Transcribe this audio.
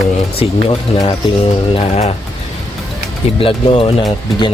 Senior na ating na i-vlog noon at bigyan.